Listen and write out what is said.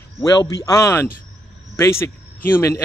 Well beyond basic human